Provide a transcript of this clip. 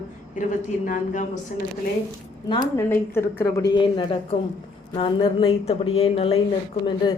24ஆம் வசனத்திலே, நான் நினைத்திருக்கிறபடியே நடக்கும், நான் நிர்ணயித்தபடியே நிலை நிற்கும் என்று.